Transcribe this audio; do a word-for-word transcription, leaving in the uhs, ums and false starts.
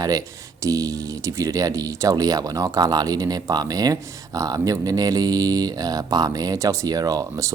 တဲ့ဒီဒီဗီဒီယိုတွေကဒီကျောက်လေးရပါတော့ကာလာလေးနည်းနည်းပါမယ်အာအမြုပ်နည်းနည်းလေးအဲပါမယ်ကျောက်စီကတော့မဆိုး။